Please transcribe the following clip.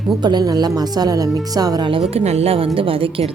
மூக்கடலை நல்லா மசாலாவில் மிக்ஸ் ஆகிற அளவுக்கு நல்லா வந்து வதக்கி.